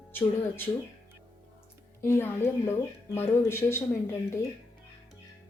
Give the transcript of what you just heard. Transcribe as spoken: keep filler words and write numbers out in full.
చూడవచ్చు. ఈ ఆలయంలో మరో విశేషం ఏంటంటే.